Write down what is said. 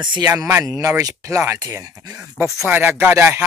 See a malnourished plantain. But Father God, I